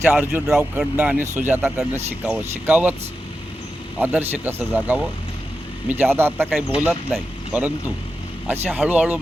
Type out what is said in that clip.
अर्जुनरावकडनं आणि सुजाताकडनं शिकावं, शिकावंच. आदर्श कसं जगावं. मी जादा आता काही बोलत नाही, परंतु असे हळूहळू.